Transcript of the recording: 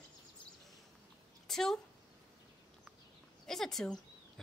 2. It's a 2.